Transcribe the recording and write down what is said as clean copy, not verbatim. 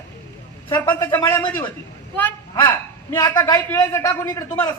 सरपंचाच्या मळ्यामध्ये होती. कोण? हा, मी आता गाई पिळायचं टाकून इकडे तुम्हाला.